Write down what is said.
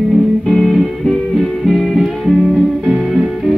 (no speech)